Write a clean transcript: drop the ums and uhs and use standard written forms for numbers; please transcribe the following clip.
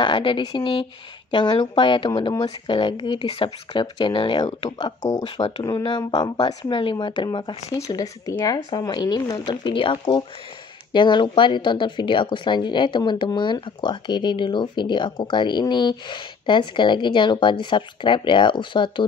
Ada di sini. Jangan lupa ya teman-teman, sekali lagi di subscribe channel YouTube aku Uswatun Nuna 4495. Terima kasih sudah setia selama ini menonton video aku. Jangan lupa ditonton video aku selanjutnya ya teman-teman. Aku akhiri dulu video aku kali ini. Dan sekali lagi jangan lupa di subscribe ya Uswatun.